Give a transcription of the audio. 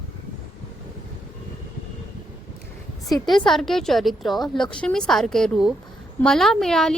सीतेसारखे चरित्र, लक्ष्मीसारखे रूप, मला मिळाली.